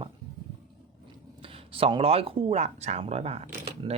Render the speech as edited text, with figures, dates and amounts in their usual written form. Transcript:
200คู่ละ300 บาท